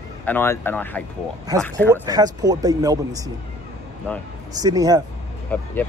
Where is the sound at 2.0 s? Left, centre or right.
Centre.